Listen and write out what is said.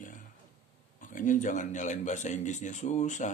Ya. Makanya jangan nyalain bahasa Inggrisnya susah.